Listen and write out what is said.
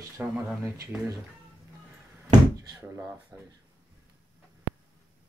Time I don't need to use them. Just for a laugh, that is.